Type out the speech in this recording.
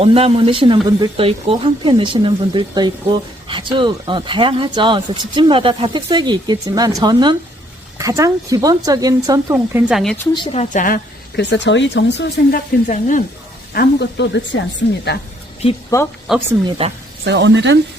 온나무 넣으시는 분들도 있고 황태 넣으시는 분들도 있고 아주 다양하죠. 그래서 집집마다 다 특색이 있겠지만 저는 가장 기본적인 전통 된장에 충실하자. 그래서 저희 정수생각 된장은 아무것도 넣지 않습니다. 비법 없습니다. 그래서 오늘은